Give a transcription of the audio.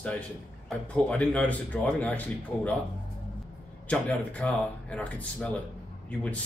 Station. I didn't notice it driving. I actually pulled up, jumped out of the car, and I could smell it. You would